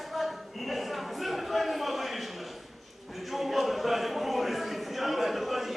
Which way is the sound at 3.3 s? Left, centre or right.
Centre.